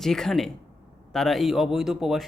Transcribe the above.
যেখানে তারা এই অবৈধ প্রবাসী।